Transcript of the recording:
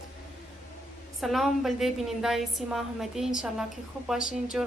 سلام بلده بینندای سیما احمدی، انشالله که خوب باشین، جور.